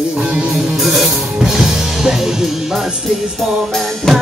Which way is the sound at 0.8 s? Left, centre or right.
Centre.